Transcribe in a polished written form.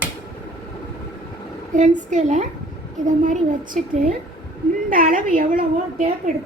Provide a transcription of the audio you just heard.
L ஸ்கேலை இதை மாதிரி வச்சுட்டு இந்த அளவு எவ்வளவோ டேப் எடுத்து.